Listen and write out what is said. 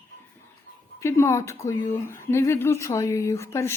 Під маткою не відлучаю їх.